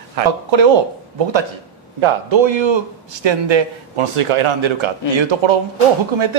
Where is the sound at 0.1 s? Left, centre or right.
Right.